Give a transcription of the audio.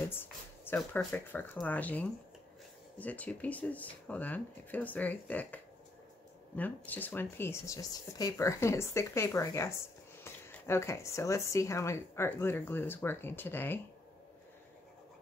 So perfect for collaging. Is it two pieces? Hold on. It feels very thick. No, it's just one piece. It's just the paper. It's thick paper, I guess. Okay, so let's see how my art glitter glue is working today.